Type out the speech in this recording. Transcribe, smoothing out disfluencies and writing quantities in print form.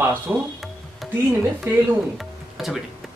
पास हूँ, 3 में फेल हूँ। अच्छा बेटे।